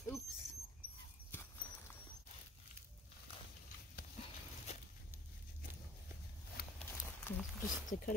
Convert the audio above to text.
Oops. Just to cut.